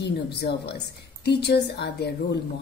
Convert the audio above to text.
Keen observers. Teachers are their role models.